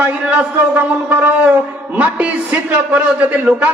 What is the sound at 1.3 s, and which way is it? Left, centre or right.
A man's voice, centre.